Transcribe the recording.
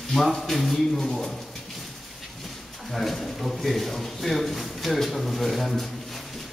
Martin Niemöller. Right, okay, I'll tell you something about him.